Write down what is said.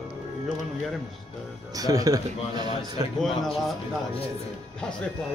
Jovanu Jeremić. Da, Bojana Lazić. Bojana Lazić, da, je, da, sve plavo.